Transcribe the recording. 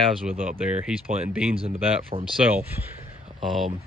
With up there. He's planting beans into that for himself.